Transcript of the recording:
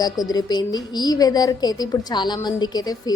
కుదిరిపోయింది. ఈ వెదర్కి అయితే ఇప్పుడు చాలా మందికి అయితే.